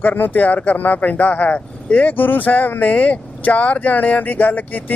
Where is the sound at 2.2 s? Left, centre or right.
Left.